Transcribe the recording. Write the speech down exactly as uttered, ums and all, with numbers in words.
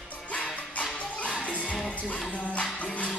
It's hard to deny.